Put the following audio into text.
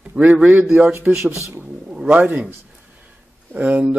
Reread the Archbishop's writings. And